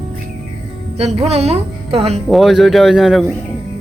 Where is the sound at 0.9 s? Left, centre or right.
Right.